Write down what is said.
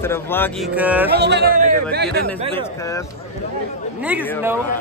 To the vloggy, cuz. Nigga, get in this bitch, cuz. Niggas know.